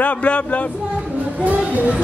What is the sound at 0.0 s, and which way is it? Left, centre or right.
Speech, left.